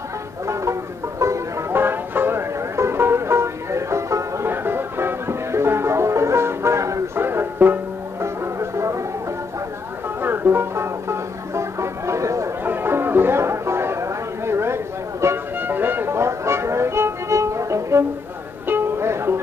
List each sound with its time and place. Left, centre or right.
1.2 s music: right
1.7 s music: right
4.5 s music: right
7.2 s music: right
8.2 s music: right
10.2 s music: right
12.6 s music: right
15.6 s music: right
16.2 s music: right
18.7 s music: right